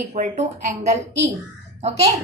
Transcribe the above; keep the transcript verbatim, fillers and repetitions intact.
Equal to angle E. Okay.